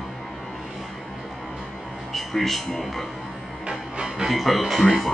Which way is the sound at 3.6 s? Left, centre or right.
Right.